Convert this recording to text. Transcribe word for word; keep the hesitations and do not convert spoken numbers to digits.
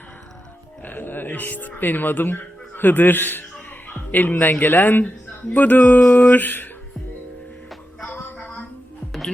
Ee, işte benim adım Hıdır. Elimden gelen budur. Dün